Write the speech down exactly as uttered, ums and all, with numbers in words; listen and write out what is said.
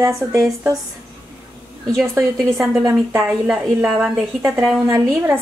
Pedazos de estos y yo estoy utilizando la mitad y la, y la bandejita trae una libra.